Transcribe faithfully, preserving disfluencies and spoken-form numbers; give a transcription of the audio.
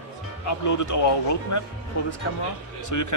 Uploaded our roadmap for this camera, so you can.